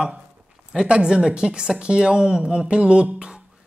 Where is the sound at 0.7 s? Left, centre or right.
Right.